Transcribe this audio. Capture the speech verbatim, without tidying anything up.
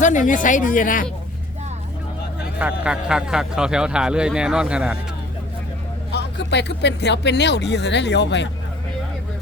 ต้นนี่นิสัยดีนะ คักคักคักคักเขาแถวถาเรื่อยแน่นอนขนาด เอาคือไปคือเป็นแถวเป็นแนวดีสิได้เลี้ยวไป